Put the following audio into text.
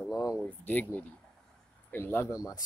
Along with dignity and loving myself.